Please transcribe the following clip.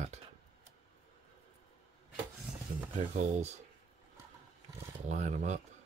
In the peg holes, line them up.